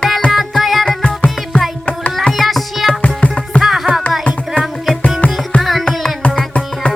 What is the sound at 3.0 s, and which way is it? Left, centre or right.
Music, left.